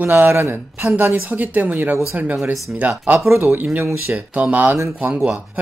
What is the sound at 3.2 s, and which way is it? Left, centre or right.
Speech, right.